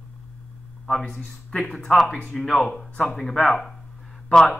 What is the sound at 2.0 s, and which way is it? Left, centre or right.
Speech, left.